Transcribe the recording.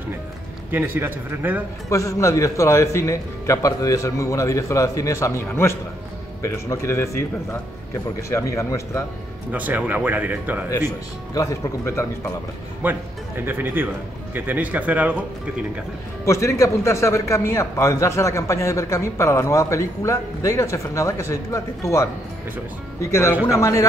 Fresneda. ¿Quién es Irache Fresneda? Pues es una directora de cine que, aparte de ser muy buena directora de cine, es amiga nuestra. Pero eso no quiere decir, ¿verdad?, que porque sea amiga nuestra no sea una buena directora de cine. Eso es. Gracias por completar mis palabras. Bueno, en definitiva, que tenéis que hacer algo que tienen que hacer. Pues tienen que apuntarse a Verkami, a apuntarse a la campaña de Verkami para la nueva película de Irache Fresneda, que se titula Tetuán. Eso es. Y que de alguna manera